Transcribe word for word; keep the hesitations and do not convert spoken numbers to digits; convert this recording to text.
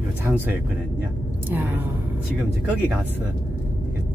장소였거든요. 야. 지금 이제 거기 가서.